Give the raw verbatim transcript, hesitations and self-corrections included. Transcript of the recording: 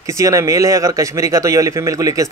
किसी का ना मेल है अगर कश्मीरी का तो ये वाली फीमेल को लेकर।